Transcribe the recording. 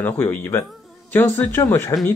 能会有疑问，僵尸这么沉迷。